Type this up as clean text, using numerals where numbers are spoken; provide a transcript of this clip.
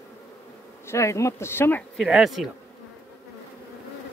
شاهد مط الشمع في العاسلة.